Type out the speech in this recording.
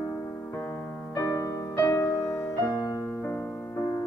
(no speech)